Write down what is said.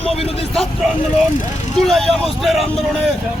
বিরোধী ছাত্র আন্দোলন জুলাই আগস্টের আন্দোলনে।